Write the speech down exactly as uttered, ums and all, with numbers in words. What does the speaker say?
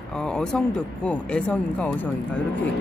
어, 어성도 있고 애성인가 어성인가 이렇게.